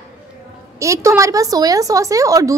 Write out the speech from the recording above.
एक तो हमारे पास सोया सॉस है और